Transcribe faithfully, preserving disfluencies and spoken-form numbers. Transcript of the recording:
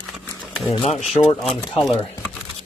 They're not short on color.